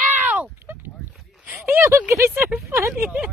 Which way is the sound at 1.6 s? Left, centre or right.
Right.